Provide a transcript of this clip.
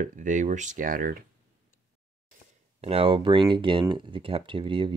They were scattered. And I will bring again the captivity of